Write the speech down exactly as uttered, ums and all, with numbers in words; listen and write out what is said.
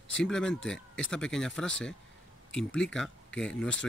Simplemente esta pequeña frase implica que nuestro